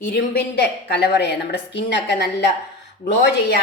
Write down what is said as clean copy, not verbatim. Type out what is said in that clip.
ഇരുമ്പിൻ്റെ കലവറയാണ്. നമ്മുടെ സ്കിന്നൊക്കെ നല്ല ഗ്ലോ ചെയ്യാൻ.